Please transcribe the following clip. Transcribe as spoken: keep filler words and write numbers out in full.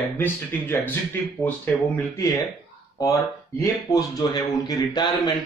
Administrative जो executive post है वो मिलती है और ये पोस्ट जो है वो उनकी रिटायरमेंट।